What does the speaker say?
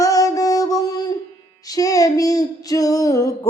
ക്ഷമിച്ചു.